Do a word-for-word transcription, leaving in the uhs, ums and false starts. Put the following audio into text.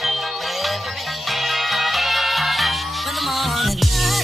When the morning.